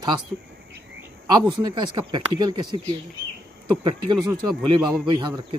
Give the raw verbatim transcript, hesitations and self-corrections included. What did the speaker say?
तथास्तु। अब उसने कहा इसका प्रैक्टिकल कैसे किया जाए, तो प्रैक्टिकल उसने सोचा भोले बाबा पर हाथ रख के।